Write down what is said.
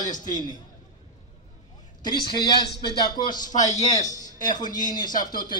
Παλαιστίνη. 3.500 σφαγές έχουν γίνει σε αυτό το